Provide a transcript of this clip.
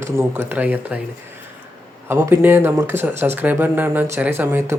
നോക്കും എത്രയായി എത്രയായി. അപ്പോൾ പിന്നെ നമുക്ക് സബ്സ്ക്രൈബറിന്റെ എണ്ണം ചില സമയത്ത്.